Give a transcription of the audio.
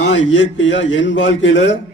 நான் இயற்கையாக என் வாழ்க்கையில்.